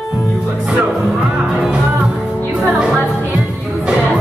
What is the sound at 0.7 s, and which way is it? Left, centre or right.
Music, centre.